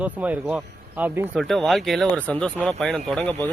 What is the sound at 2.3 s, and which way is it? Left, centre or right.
Speech, centre.